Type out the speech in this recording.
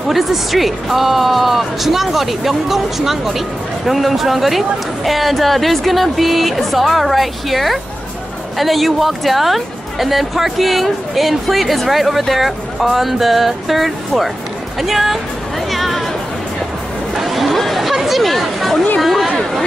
What is the street? 중앙거리, 명동 중앙거리. 명동 중앙거리. And there's gonna be Zara right here. And then you walk down, and then parking in Plate is right over there on the third floor. 안녕. 안녕. 한지민. 언니 모르지?